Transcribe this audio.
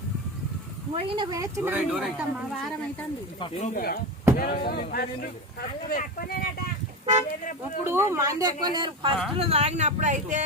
పోయిన వేచిన వారం అవుతుంది. ఇప్పుడు మంది ఎక్కువ లేరు. ఫస్ట్ లో తాగినప్పుడు అయితే.